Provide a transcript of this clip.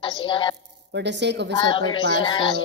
For the sake of Isidro Pasio.